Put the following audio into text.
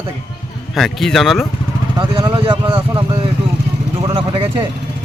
থেকে। হ্যাঁ, কি জানালো? তাকে জানালো যে আপনারা আসুন, আপনাদের একটু দুর্ঘটনা ঘটে গেছে।